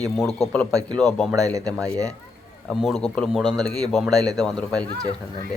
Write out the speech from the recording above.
ఈ 3 కుప్పల పక్కిలు ఆ బొమ్మడాయిలు అయితే మాయే. ఆ 3 కుప్పలు 300కి, ఈ బొమ్మడాయిలు అయితే 100 రూపాయలకి ఇచ్చేసినానండి.